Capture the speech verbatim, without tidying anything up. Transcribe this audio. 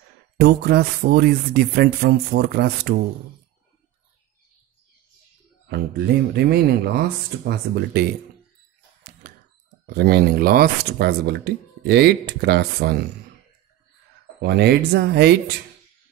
two cross four is different from four cross two. And remaining last possibility, remaining last possibility eight cross one. one eight is eight.